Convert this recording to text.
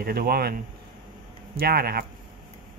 จะดูว่ามัน ยากนะครับ